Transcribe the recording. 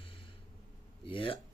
Yeah.